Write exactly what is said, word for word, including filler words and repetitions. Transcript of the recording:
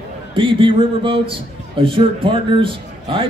B B Riverboats, Assured Partners, I.